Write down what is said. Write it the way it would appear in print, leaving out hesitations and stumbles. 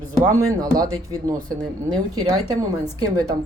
З вами наладить відносини. Не утеряйте момент, з ким ви там.